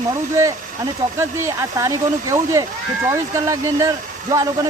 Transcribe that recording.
મળવું જોઈએ. અને ચોક્કસથી આ સ્થાનિકોનું કહેવું છે કે 24 કલાકની અંદર જો આ લોકોને